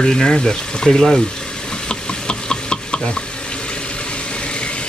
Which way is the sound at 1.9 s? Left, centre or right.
Left.